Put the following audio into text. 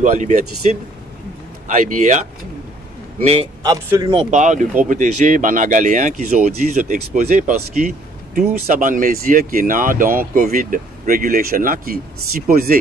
Lwa libertisid, IBA Act, me absoliman pa de proteze bann Agaleen ki zordi zot expoze, parski tou sa bann mezir ki ena dan COVID regulation la, ki sipoze.